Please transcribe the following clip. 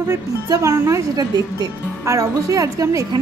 Pizza বানানো হয় সেটা দেখতে। আর অবশ্যই আজকে আমরা এখানে।